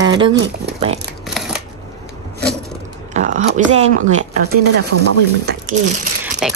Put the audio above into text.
Đơn hàng của bạn ở Hậu Giang mọi người ạ. Đầu tiên đây là phần bao bì mình tặng kèm. Bạn.